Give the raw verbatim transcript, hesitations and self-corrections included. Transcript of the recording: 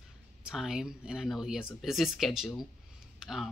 time, and I know he has a busy schedule. Um,